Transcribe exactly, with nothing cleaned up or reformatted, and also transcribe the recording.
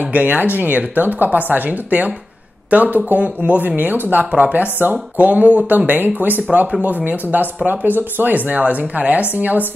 E ganhar dinheiro tanto com a passagem do tempo, tanto com o movimento da própria ação, como também com esse próprio movimento das próprias opções, né? Elas encarecem e elas.